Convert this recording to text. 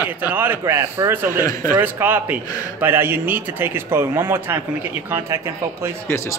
It's an autograph, first copy. But you need to take his program. One more time, can we get your contact info, please? Yes, it's